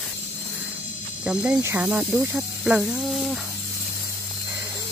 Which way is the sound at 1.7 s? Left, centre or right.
Centre.